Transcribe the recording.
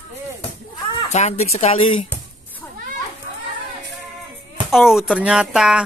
Cantik sekali. Oh, ternyata.